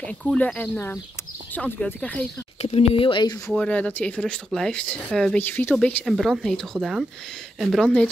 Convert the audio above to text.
En koelen en zijn antibiotica geven. Ik heb hem nu heel even voor dat hij even rustig blijft. Een beetje Vitalbix en brandnetel gedaan. En brandnetel.